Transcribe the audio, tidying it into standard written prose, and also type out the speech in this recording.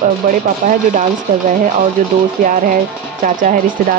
बड़े पापा हैं जो डांस कर रहे हैं और जो दोस्त यार हैं, चाचा है, रिश्तेदार।